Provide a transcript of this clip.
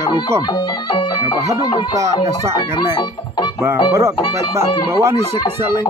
Rukom. Kaba haduh mynta ka sah ka neh ba baroh ki paidbah kiba wan hi sha ka Seleng.